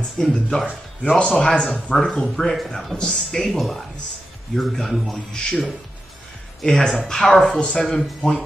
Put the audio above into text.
In the dark. It also has a vertical grip that will stabilize your gun while you shoot. It has a powerful 7.